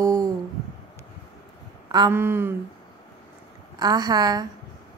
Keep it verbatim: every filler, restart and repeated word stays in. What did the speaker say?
ஔ, அம், அஹ.